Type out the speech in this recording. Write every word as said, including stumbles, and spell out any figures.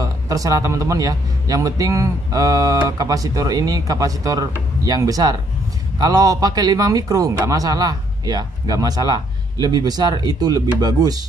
Terserah teman-teman ya. Yang penting eh, kapasitor ini kapasitor yang besar. Kalau pakai lima mikro nggak masalah ya, nggak masalah. Lebih besar itu lebih bagus.